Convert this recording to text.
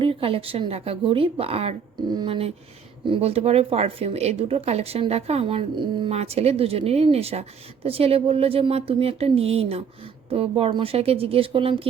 Collection রাখা, ঘড়ি আর মানে বলতে পারো পারফিউম, এই দুটো কালেকশান রাখা আমার মা ছেলে দুজনেরই নেশা। তো ছেলে বললো যে মা তুমি একটা নিয়েই নাও। তো বরমশাইকে জিজ্ঞেস করলাম কি।